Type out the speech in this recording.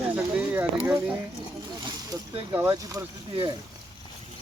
सगळी या ठिकाणी प्रत्येक गावाची परिस्थिती आहे.